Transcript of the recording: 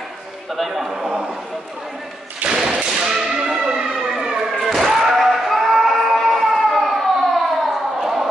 ただいま。